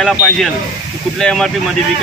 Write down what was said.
पाहिजे की कुठल्या MRPमध्ये.